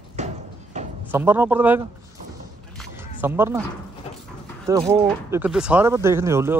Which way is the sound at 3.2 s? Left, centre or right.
Centre.